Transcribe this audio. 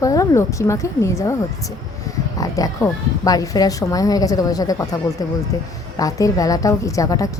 লক্ষ্মী মাকে নিয়ে যাওয়া হচ্ছে। আর দেখো বাড়ি ফেরার সময় হয়ে গেছে তোমাদের সাথে কথা বলতে বলতে। রাতের বেলাটাও এই জায়গাটা।